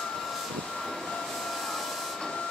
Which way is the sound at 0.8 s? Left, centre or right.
Centre.